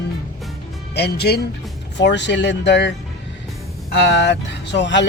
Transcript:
Engine, 4-cylinder, at so